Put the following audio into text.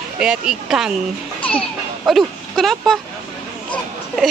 Lihat ikan. Aduh, kenapa?